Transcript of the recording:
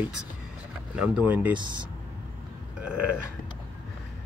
And I'm doing this.